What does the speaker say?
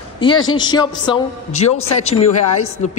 E a gente tinha a opção de ou R$ 7 mil no